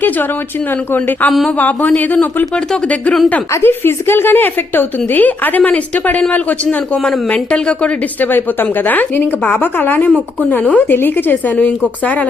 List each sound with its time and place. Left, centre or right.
0.9 s speech: left
3.5 s speech: left; by 7.9 s centre
8.2 s speech: left